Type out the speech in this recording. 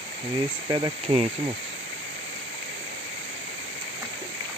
Esse pedra quente, moço.